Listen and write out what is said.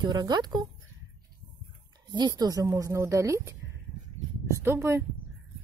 Рогатку здесь тоже можно удалить, чтобы